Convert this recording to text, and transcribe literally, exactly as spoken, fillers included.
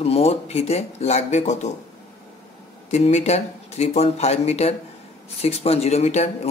মোট ফিতে লাগবে কত? তিন metre, three point five metre, six point zero metre.